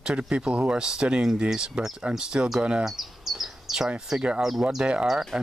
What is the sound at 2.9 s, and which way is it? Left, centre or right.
Bird, centre.